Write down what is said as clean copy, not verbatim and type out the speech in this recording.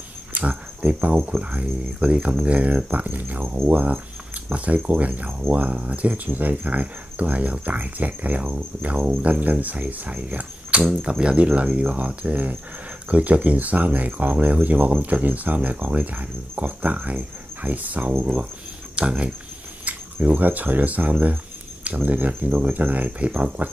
啊，你包括係嗰啲咁嘅白人又好啊，墨西哥人又好啊，即係全世界都係有大隻嘅，有奀奀細細嘅。咁特別有啲女嘅嗬，即係佢着件衫嚟講咧，好似我咁着件衫嚟講咧，就係唔覺得係瘦嘅喎。但係如果佢一除咗衫咧，咁你就見到佢真係皮包骨。